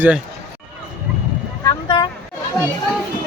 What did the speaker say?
थांब.